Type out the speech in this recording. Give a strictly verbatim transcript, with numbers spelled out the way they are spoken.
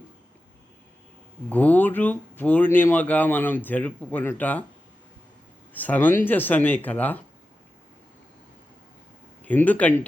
గురు పూర్ణిమగా మనం జరుపుకొనుట సమంజసమే కదా. ఎందుకంటే.